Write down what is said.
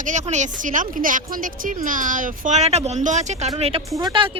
আগে যখন এসেছিলাম, কিন্তু এখন দেখছি ফোয়ারাটা বন্ধ আছে, কারণ এটা পুরোটা।